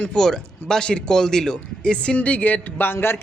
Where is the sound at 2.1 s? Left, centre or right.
Left.